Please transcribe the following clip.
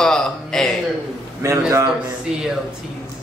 Hey. Man of God, man. CLT.